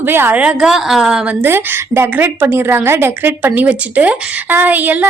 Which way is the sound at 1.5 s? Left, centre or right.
Right.